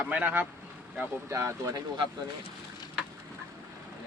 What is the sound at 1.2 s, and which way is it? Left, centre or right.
Speech, right.